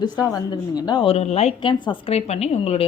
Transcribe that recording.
புதுசாக வந்திருந்தீங்கன்னா ஒரு like and subscribe பண்ணி உங்களுடைய.